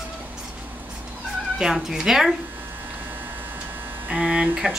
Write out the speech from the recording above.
Down through there and cut.